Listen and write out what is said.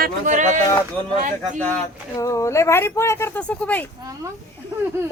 माणसं खातात, दोन माणसं खातात. हो, लय भारी पोळ्या करतो सखूबाई.